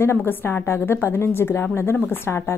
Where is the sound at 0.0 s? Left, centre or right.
Left.